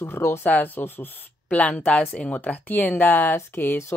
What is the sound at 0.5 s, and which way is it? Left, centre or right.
A woman's voice, left.